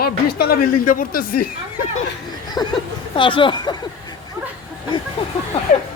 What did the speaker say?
20 তলা বিল্ডিংটা পড়তেছি, আসো।